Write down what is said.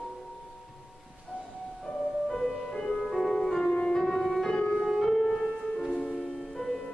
(no speech)